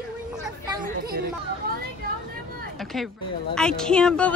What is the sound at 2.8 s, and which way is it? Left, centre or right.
Speech, centre.